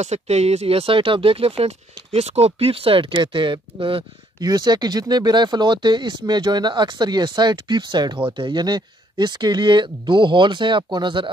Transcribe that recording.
सकते हैं। ये साइट आप देख लें फ्रेंड्स, इसको पीप साइट कहते हैं। यूएसए के जितने भी राइफल होते हैं इसमें जो है ना अक्सर ये साइट पीप साइट होते हैं, यानी इसके लिए दो होल्स हैं आपको नज़र।